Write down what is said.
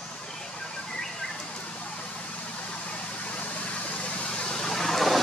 (no speech)